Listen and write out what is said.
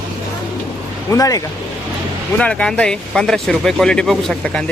उन्हाळे का? उन्हाळा कांदा आहे, 1500 रुपये. क्वालिटी बघू शकता कांदे.